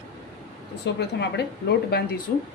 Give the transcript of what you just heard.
તો સૌપ્રથમ આપણે લોટ બાંધીશું.